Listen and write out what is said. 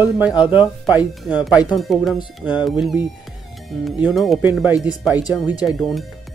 My other Python programs will be opened by this PyCharm, which I don't